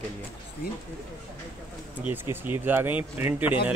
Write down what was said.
के लिए। ये इसकी स्लीव्स आ गई, प्रिंटेड इनर।